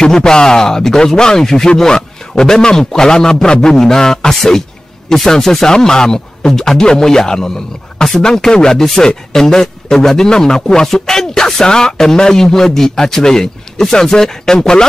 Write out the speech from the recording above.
Mu paa, because woanhwehwɛ mu a, ɔbɛma nkwadaa no abrabɔ nyinaa asɛe. Ɛsiane sɛ saa mmaa no adeɛ a wɔyɛ ano no, aseda nka Awurade sɛ ɛnnɛ Awurade nam n'akoa so ɛda saa mmaa yi ho adi akyerɛ yɛn. Ɛsiane sɛ nkwadaa.